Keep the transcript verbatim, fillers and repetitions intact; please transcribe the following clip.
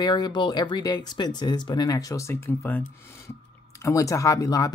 Variable everyday expenses, but an actual sinking fund. I went to Hobby Lobby.